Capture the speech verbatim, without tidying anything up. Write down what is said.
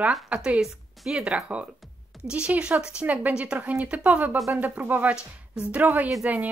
A to jest Biedra Haul. Dzisiejszy odcinek będzie trochę nietypowy, bo będę próbować zdrowe jedzenie.